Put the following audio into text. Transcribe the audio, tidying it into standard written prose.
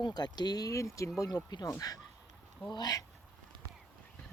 งกะกินกินบ่ยบพี่น้อง โอ้ย